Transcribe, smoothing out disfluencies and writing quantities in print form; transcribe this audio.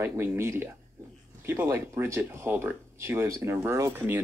Right-wing media. People like Bridget Holbert. She lives in a rural community.